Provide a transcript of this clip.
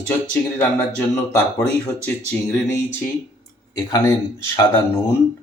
এঁচোড় চিংড়ি রান্নার জন্য তারপরেই হচ্ছে চিংড়ি নিয়েছি, এখানে সাদা নুন।